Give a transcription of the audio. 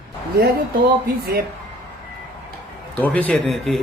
เหลืออยู่ตัวพิเศษ ตัวพิเศษนี่ที่